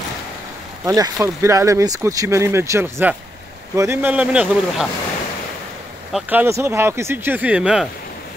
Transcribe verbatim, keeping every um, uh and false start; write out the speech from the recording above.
أنا حفر ربي العالمين سكوت شي ماني ما تجا الغزا. وهذه ما لا من يخدم البحر. قال البحر كيسجل فيه ما.